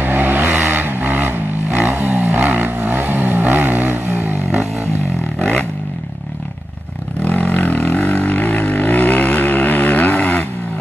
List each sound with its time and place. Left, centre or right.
0.0 s vehicle: right
5.4 s a sound: left
7.2 s vehicle: left